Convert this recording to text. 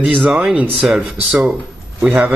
Design itself, so we have